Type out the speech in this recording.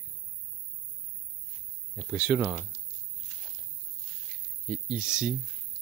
Impressionnant, hein? Et ici,